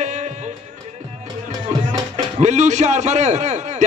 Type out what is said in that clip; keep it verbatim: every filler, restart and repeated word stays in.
Billu Hoshiarpur.